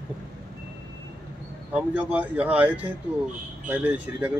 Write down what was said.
हम जब यहाँ आए थे तो पहले श्रीनगर।